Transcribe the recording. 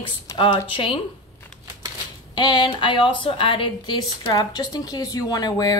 Chain. And I also added this strap just in case you want to wear